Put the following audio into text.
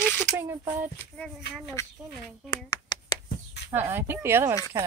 Bringer bud. It doesn't have no skin right here. I think the other one's kind